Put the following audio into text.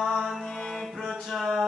Prachar.